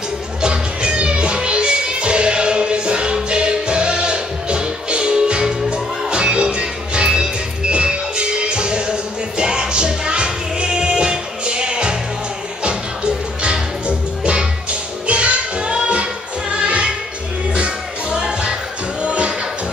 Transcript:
Tell me something good. Tell me that you like it, yeah. Got no time is what you're.